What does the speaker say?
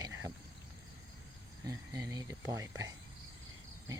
นะครับ อันนี้เดี๋ยวปล่อยไป ไม่